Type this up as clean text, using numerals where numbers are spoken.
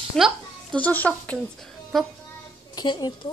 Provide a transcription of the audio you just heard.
No, those are Shopkins. No, can't eat those.